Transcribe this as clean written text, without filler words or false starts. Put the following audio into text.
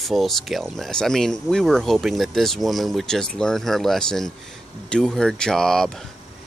Full-scale mess. I mean, we were hoping that this woman would just learn her lesson, do her job.